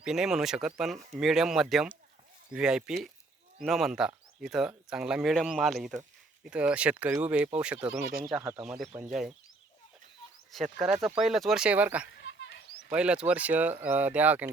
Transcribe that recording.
नाही म्हणू शकत, पण मिडियम मध्यम, VIP न म्हणता इथं चांगला मिडियम माल आहे. इथं शेतकरी उभे आहे, पाहू शकता तुम्ही, त्यांच्या हातामध्ये पंजा आहे. शेतकऱ्याचं पहिलंच वर्ष आहे बरं का, पहिलंच वर्ष द्या.